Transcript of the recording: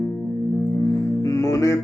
মনে।